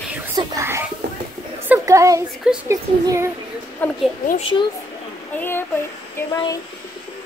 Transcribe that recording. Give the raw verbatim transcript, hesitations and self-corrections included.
What's up, guys? What's up, guys? Chris Christine here. I'm gonna get new shoes. Right here, but they're my.